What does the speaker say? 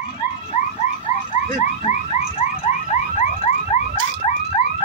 (no speech)